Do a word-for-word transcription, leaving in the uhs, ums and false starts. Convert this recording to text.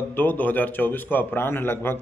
दो दो हज़ार चौबीस को अपराह्न लगभग।